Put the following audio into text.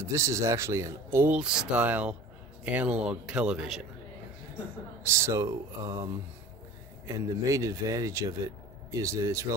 This is actually an old style analog television. So, and the main advantage of it is that it's